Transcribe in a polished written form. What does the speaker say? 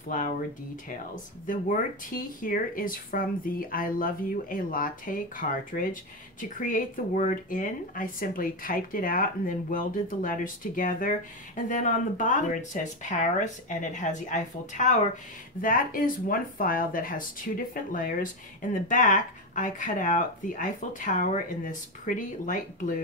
Flower details. The word tea here is from the I Love You a Latte cartridge. To create the word in, I simply typed it out and then welded the letters together. And then on the bottom where it says Paris and it has the Eiffel Tower, that is one file that has two different layers. In the back, I cut out the Eiffel Tower in this pretty light blue.